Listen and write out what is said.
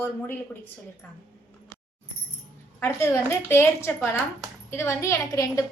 ஒரு மூடியில் குடிக்க சொல்லியிருக்காங்க. அடுத்தது வந்து பேரிச்சப்பழம். இது வந்து எனக்கு 2